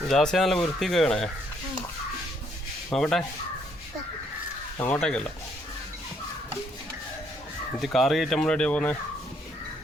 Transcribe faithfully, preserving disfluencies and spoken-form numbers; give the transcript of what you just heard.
ജാസിയ നല്ല വൃത്തി കേണേ. നോക്കട്ടെ, അങ്ങോട്ടേക്കല്ല. എന്നിട്ട് കാറ് കയറ്റി നമ്മളെവിടെയാ പോകുന്നത്?